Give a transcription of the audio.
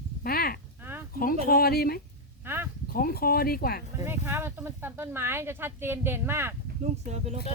ป้า ฮะ ของคอดีไหม ฮะ ของคอดีกว่า มันไม่ค้ามันต้นไม้จะชัดเจนเด่นมาก ลุงเสือไปลก